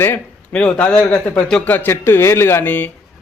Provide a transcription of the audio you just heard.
మీరు తాత దగ్గరికి వస్తే ప్రతి ఒక్క చెట్టు వేర్లు కానీ.